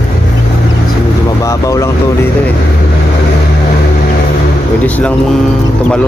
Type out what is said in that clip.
Kasi medyo mababaw lang to dito eh. Pwede silang tumalon.